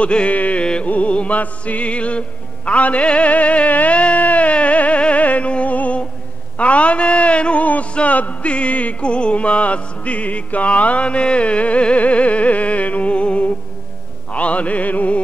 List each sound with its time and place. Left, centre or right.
0.0 s a man's voice: left
0.8 s music: left
6.6 s a man's voice: left
14.3 s music: left